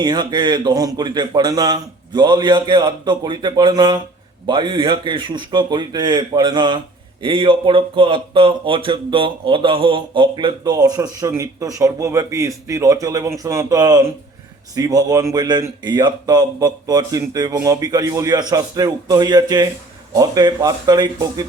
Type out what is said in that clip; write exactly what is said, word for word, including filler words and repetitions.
ইহাকে দহন করিতে পারে না, জল ইহাকে আর্দ্র করিতে পারে না, বায়ু ইহাকে শুষ্ক করিতে পারে না। এই অপরোক্ষ আত্মা অচ্ছেদ্য, অদাহ, অক্লেদ্য, অশস্য, নিত্য, সর্বব্যাপী, স্থির, অচল এবং সনাতন। শ্রী ভগবান বললেন, এই আত্মা অব্যক্ত, অচিন্ত্য এবং অবিকারী বলিয়া শাস্ত্রে উক্ত হইয়াছে। অতএব আত্মার এই প্রকৃত।